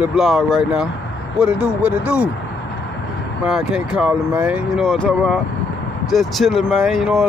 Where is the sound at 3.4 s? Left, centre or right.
Centre.